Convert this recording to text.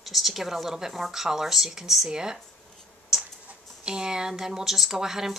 just to give it a little bit more color so you can see it. And then we'll just go ahead and